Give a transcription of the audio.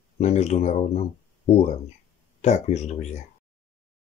на международном уровне. Так вижу, друзья.